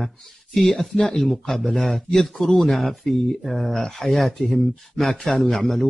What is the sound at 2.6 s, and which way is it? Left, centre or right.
A man's voice, centre.